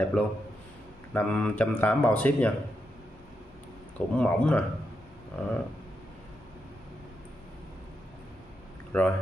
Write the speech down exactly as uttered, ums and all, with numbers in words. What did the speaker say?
Đẹp luôn. năm trăm tám mươi bao ship nha. Cũng mỏng nè. Đó. Rồi.